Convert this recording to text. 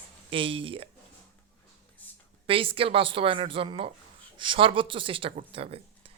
এই pay scale বাস্তবায়নের জন্য সর্বোচ্চ চেষ্টা করতে হবে।